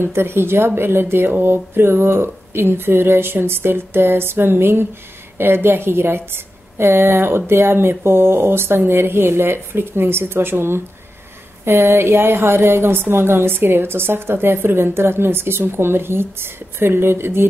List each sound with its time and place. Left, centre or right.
0.0 s a woman's voice: right